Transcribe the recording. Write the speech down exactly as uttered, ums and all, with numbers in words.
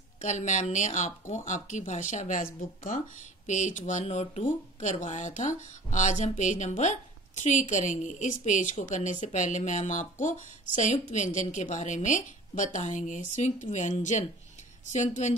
कल मैम ने आपको आपकी भाषा अभ्यास बुक का पेज वन और टू करवाया था। आज हम page number three करेंगे। इस पेज को करने से पहले मैम आपको संयुक्त व्यंजन के बारे में बताएंगे। संयुक्त व्यंजन संयुक्त व्यंजन।